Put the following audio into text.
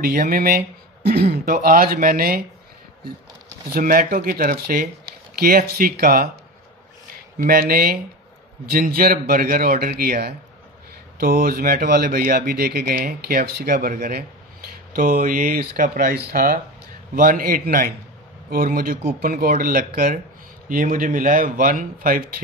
DME में। तो आज मैंने ज़ोमैटो की तरफ से KFC का मैंने ginger burger order किया है। तो ज़ोमैटो वाले भैया अभी दे के गए हैं, KFC का बर्गर है। तो ये इसका प्राइस था 189 और मुझे कूपन कोड लगकर ये मुझे मिला है 153।